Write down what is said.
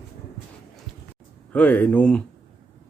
เฮ้ย ไอ้หนุ่ม